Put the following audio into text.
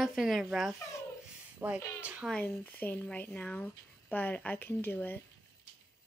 In a rough, like, time thing right now, but I can do it.